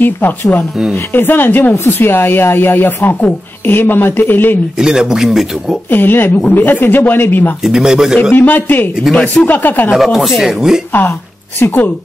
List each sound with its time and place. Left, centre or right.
0.0 s speech: left
4.7 s a man's voice: centre
5.9 s speech: left
7.6 s a man's voice: centre
8.2 s speech: left
9.1 s speech: centre
9.5 s speech: left
9.9 s speech: centre
10.9 s speech: left